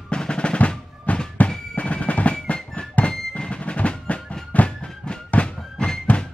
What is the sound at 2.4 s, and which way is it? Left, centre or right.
Music, left.